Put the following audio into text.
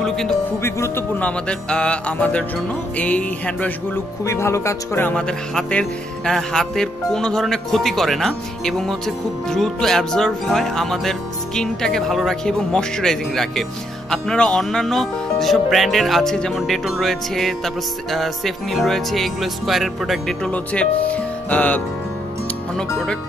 কিন্তু খুবই গুরুত্বপূর্ণ আমাদের জন্য। এই হ্যান্ড ওয়াশগুলো খুবই ভালো কাজ করে, আমাদের হাতের কোনো ধরনের ক্ষতি করে না এবং হচ্ছে খুব দ্রুত অ্যাবজর্ব হয়, আমাদের স্কিনটাকে ভালো রাখে এবং ময়শ্চারাইজিং রাখে। আপনারা অন্যান্য যেসব ব্র্যান্ডের আছে, যেমন ডেটল রয়েছে, তারপর সেফনিল রয়েছে, এগুলো স্কোয়ারের প্রোডাক্ট, ডেটল হচ্ছে অন্য প্রোডাক্ট।